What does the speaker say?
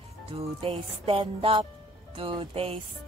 Do they stand up? Do they